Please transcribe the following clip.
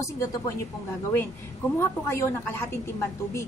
Ganito po inyo pong gagawin. Kumuha po kayo ng kalahating timbang tubig.